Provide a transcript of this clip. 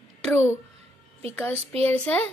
True, because pear is a